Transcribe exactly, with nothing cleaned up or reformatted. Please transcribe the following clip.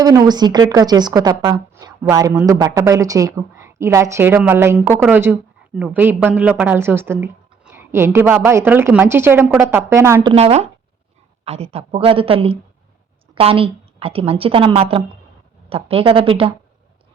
నువ్వు సీక్రెట్గా చేసుకో తప్ప వారి ముందు బట్టబయలు చేయకు. ఇలా చేయడం వల్ల ఇంకొక రోజు నువ్వే ఇబ్బందుల్లో పడాల్సి వస్తుంది. ఏంటి బాబా, ఇతరులకి మంచి చేయడం కూడా తప్పేనా అంటున్నావా? అది తప్పు కాదు తల్లి, కానీ అతి మంచితనం మాత్రం తప్పే కదా బిడ్డ.